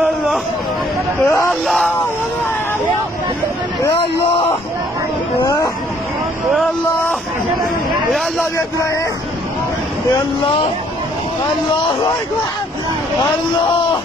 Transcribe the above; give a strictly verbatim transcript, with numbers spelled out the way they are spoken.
Allah Allah Allah Allah Allah Allah Allah Allah Allahu Akbar Allah.